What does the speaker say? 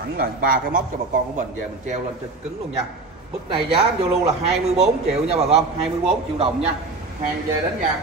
Là ba cái móc cho bà con của mình về mình treo lên cho cứng luôn nha. Bức này giá em giao lưu là 24 triệu nha bà con, 24 triệu đồng nha. Hàng về đến nhà.